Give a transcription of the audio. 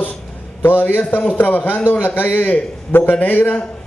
Todavía estamos trabajando en la calle Bocanegra.